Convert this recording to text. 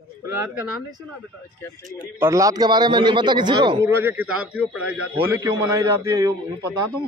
प्रहलाद का नाम नहीं सुना बेटा? प्रहलाद के बारे में नहीं पता किसी को? पूर्वज किताब थी वो पढ़ाई जाती। होली क्यों मनाई जाती है ये पता तुम?